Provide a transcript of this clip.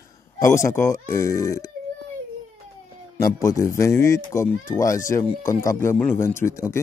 Apre sa ankò, n ap pote 28 kòm twazyèm, kòm katriyèm boul nou 28, ok.